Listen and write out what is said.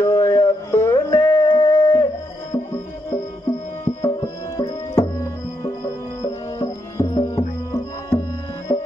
अपने।